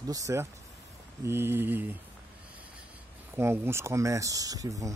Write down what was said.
Tudo certo. E com alguns comércios que vão.